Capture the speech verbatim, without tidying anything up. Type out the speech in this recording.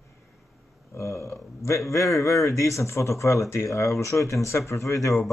Uh, very, very decent photo quality. I will show it in a separate video.